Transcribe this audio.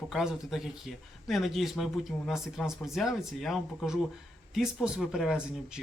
Показувати так, як є. Ну, я надіюсь, в майбутньому у нас цей транспорт з'явиться, я вам покажу ті способи перевезення бджіл.